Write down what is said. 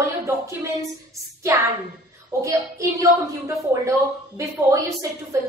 Your documents scanned, okay, in your computer folder before you sit to fill.